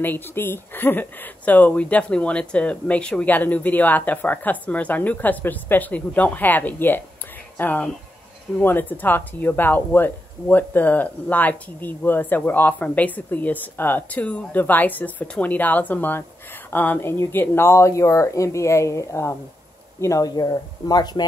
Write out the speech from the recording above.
HD. So we definitely wanted to make sure we got a new video out there for our customers, our new customers especially who don't have it yet. We wanted to talk to you about what the LiveTV was that we're offering. Basically, it's two devices for $20 a month, and you're getting all your NBA, you know, your March